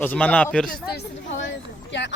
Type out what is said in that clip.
O zaman ne yapıyoruz? Gösterisini falan izledik. Yani.